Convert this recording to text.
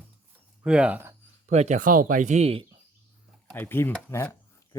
เพื่อจะเข้าไปที่ ไอพิมพ์นะฮะ